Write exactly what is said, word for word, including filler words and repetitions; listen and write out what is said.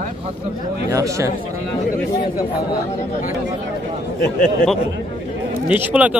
Yaxshi. Nechi pul aka?